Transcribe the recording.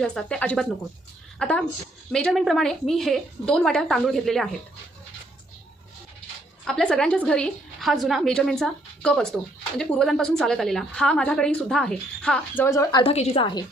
असतात ते अजिबात नको. आता मेजरमेंटप्रमाणे मी हे 2 वाट्या तांदूळ घेतलेले आहेत. आपल्या सगळ्यांच्याच घरी हा जुना मेजरमेंटचा कप असतो, म्हणजे पूर्वजांपासून चालत आलेला. हा माझ्याकडेही सुद्धा आहे. हा जवळजवळ अर्धा केजीचा आहे.